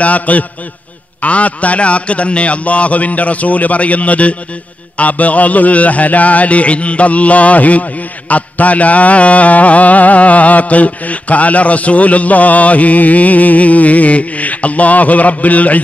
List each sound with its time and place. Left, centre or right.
0.0 s mantra: left